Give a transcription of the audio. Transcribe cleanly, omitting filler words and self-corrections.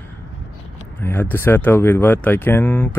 I had to settle with what I can.